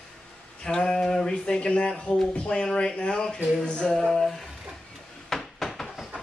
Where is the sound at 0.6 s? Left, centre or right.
Left.